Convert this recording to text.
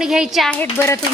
घ्यायचे आहेत बरं तुम्ही.